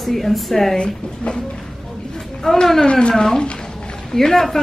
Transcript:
And say, oh, no, no, no, no, you're not.